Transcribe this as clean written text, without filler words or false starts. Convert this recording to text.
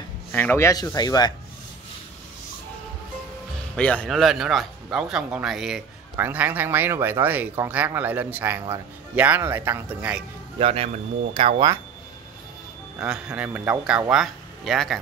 Hàng đấu giá siêu thị về. Bây giờ thì nó lên nữa rồi. Đấu xong con này khoảng tháng mấy nó về tới thì con khác nó lại lên sàn và giá nó lại tăng từng ngày. Do anh em mình mua cao quá. Anh em mình đấu cao quá, giá càng.